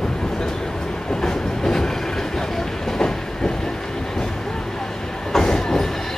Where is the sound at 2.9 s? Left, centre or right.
Centre.